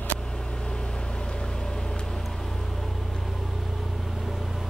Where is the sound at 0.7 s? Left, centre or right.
Left.